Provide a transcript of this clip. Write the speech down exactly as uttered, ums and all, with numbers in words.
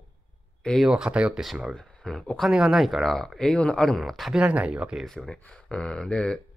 栄養が偏ってしまう。うん、お金がないから栄養のあるものが食べられないわけですよね。うん、で、